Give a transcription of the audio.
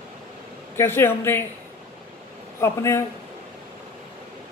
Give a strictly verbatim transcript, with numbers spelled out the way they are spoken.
कैसे हमने अपने।